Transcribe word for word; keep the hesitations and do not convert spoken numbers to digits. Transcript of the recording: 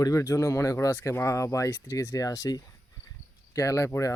গরিবের জন্য মনে করো আজকে মা বাবা স্ত্রীকে ছেড়ে আসি, কেরালায় পড়ে।